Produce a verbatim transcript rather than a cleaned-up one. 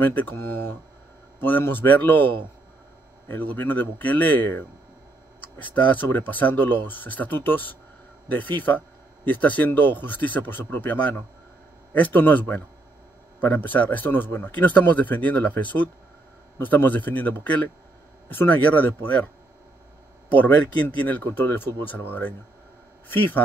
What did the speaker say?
Como podemos verlo, el gobierno de Bukele está sobrepasando los estatutos de FIFA y está haciendo justicia por su propia mano. Esto no es bueno. Para empezar, esto no es bueno. Aquí no estamos defendiendo la FESFUT, no estamos defendiendo a Bukele. Es una guerra de poder por ver quién tiene el control del fútbol salvadoreño. FIFA.